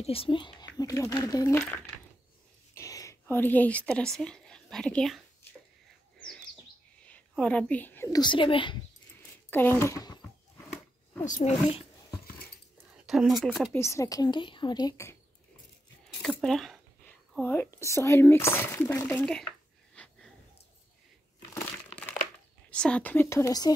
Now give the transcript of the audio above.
इसमें मटिया भर देंगे और ये इस तरह से भर गया। और अभी दूसरे में करेंगे, उसमें भी थर्माकोल का पीस रखेंगे और एक कपड़ा और सॉइल मिक्स भर देंगे। साथ में थोड़े से।